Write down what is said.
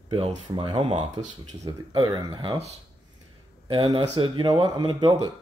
build for my home office, which is at the other end of the house. And I said, you know what, I'm going to build it.